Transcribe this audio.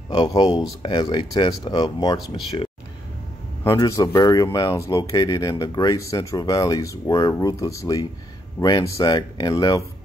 of holes as a test of marksmanship. Hundreds of burial mounds located in the great central valleys were ruthlessly ransacked and left.